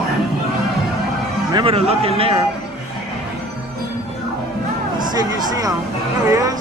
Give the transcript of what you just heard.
Remember to look in there. See if you see him. There he is.